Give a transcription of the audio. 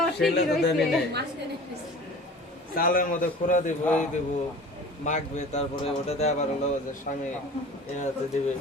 সেগুলো তো জানি নাই। চালের মধ্যে খোরা দেবো, এই দেবো, মাখবে, তারপরে ওটাতে আবার হলো যে স্বামী এ হাতে দিবে।